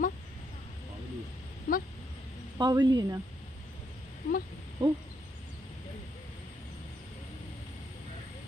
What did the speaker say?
പവലിയനാ? ഓ.